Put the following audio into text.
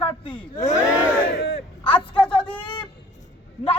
শিক্ষার্থী। আজকে যদি।